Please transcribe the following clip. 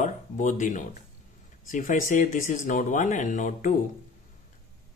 Both the node. So if I say this is node 1 and node 2,